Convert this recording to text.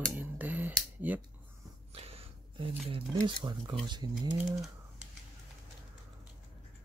In there, yep. And then this one goes in here.